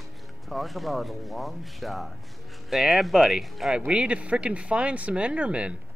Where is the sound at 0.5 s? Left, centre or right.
Centre.